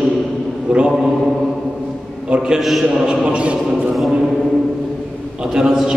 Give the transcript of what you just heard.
Chórowi, orkiestrze oraz pocztom sztandarowym, a teraz.